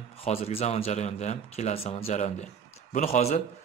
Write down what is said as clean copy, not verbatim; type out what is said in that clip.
Hozirgi zamon jarayonida ham, kelasi zamon jarayonida ham. Buni hozir.